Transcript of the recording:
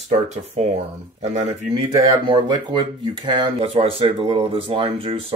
Start to form. And then if you need to add more liquid, you can. That's why I saved a little of this lime juice.